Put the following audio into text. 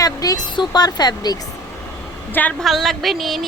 Fabrics, super fabrics, যার ভাল লাগবে নিয়ে।